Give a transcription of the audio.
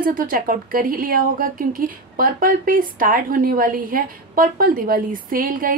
से तो चेकआउट कर ही लिया होगा क्योंकि पर्पल पे स्टार्ट होने वाली है purple Diwali cell.